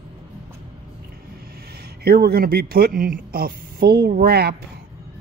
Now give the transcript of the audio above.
Here we're going to be putting a full wrap.